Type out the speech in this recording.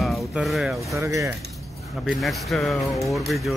उतर गए। अभी नेक्स्ट और भी जो।